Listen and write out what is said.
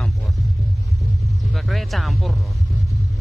Campur. Sebenarnya campur, Lur.